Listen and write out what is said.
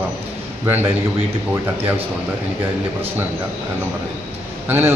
വേണ്ട, എനിക്ക് വീട്ടിൽ പോയിട്ട് അത്യാവശ്യമുണ്ട്, എനിക്ക് വലിയ പ്രശ്നമില്ല എന്നും പറഞ്ഞു. അങ്ങനെ.